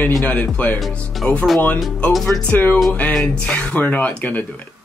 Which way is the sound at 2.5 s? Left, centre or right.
Left.